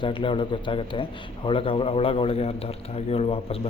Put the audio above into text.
ಅವಳಿಗೆ ಗೊತ್ತಾಗುತ್ತೆ. ಅವಳಿಗೆ ಅರ್ಧ ಅರ್ಥ ಆಗಿ ಅವಳು ವಾಪಸ್.